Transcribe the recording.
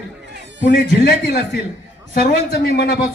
पुणे जिल्ह्यातील असतील, सर्वांचं मी मनापासून.